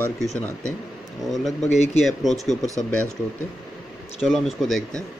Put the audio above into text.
बार question आते हैं और लगभग एक ही अप्रोच के ऊपर सब बेस्ड होते हैं। चलो हम इसको देखते हैं।